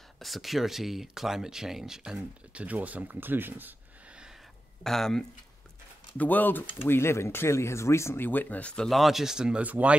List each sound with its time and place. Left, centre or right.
0.2 s speech: centre
2.5 s speech: right
4.8 s speech: centre
6.1 s speech: left
6.9 s speech: left
8.2 s speech: left
8.9 s speech: centre
9.6 s speech: right